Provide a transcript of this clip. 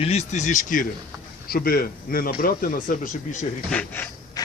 І лізти зі шкіри, щоб не набрати на себе ще більше гріхів.